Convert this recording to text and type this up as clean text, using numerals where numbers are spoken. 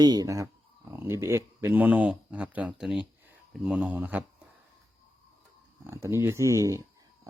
นะครับของ DBX เป็น mono นะครับตัวนี้เป็น mono นะครับ ตัวนี้อยู่ที่